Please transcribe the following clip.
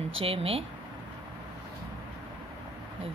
संचय में।